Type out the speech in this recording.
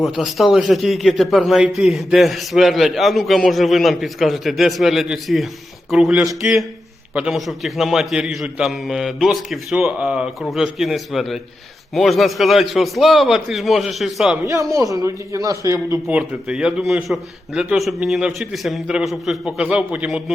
От, осталося тільки тепер знайти, де сверлять. А ну-ка, може, ви нам підскажете, де сверлять оці кругляшки. Тому що в техноматі ріжуть там доски, все, а кругляшки не сверлять. Можна сказати, що Слава, ти ж можеш і сам. Я можу, ну тільки на що я буду портити? Я думаю, що для того, щоб мені навчитися, мені треба, щоб хтось показав, потім одну.